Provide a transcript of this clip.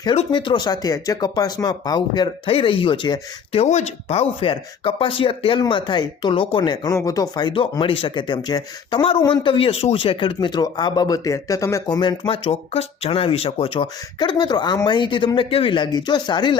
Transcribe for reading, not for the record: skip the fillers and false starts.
ખેડૂત મિત્રો સાથે જે કપાસમાં ભાવફેર થઈ રહ્યો છે તેવો જ ભાવફેર કપાસિયા તેલમાં થાય તો લોકોને ઘણો બધો ફાયદો મળી શકે તેમ છે. તમારું મંતવ્ય શું છે ખેડૂત મિત્રો આ બાબતે, તે તમે કોમેન્ટમાં ચોક્કસ જણાવી શકો છો. ખેડૂત મિત્રો, આ માહિતી તમને કેવી લાગી? જો સારી